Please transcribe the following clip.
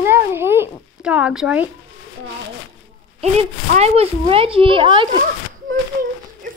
I would hate dogs, right? Right. And if I was Reggie, I'd Stop moving your